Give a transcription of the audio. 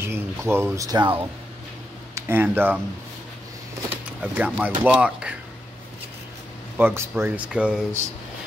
Clothes towel. And I've got my Lock bug sprays because